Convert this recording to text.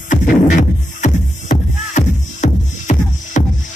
(no speech)